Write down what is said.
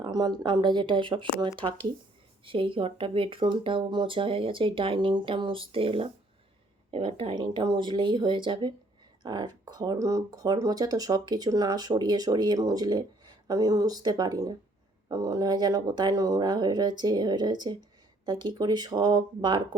আমরা যেটায় সব সময় থাকি সেই ঘরটা, বেডরুমটাও মোছা হয়ে গেছে। এই ডাইনিংটা মুছতে এলাম, এবার ডাইনিংটা মুছলেই হয়ে যাবে। আর ঘর ঘর মোছা তো সব কিছু না সরিয়ে সরিয়ে মুছলে আমি মুছতে পারি না, মনে হয় যেন কোথায় নোংরা হয়ে রয়েছে, এ হয়ে রয়েছে। তা কী করি, সব বার।